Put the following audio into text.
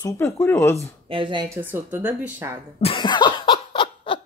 Super curioso. É, gente, eu sou toda bichada.